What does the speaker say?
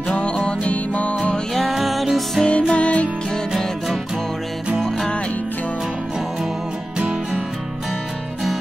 どうにもやるせないけれどこれも愛嬌。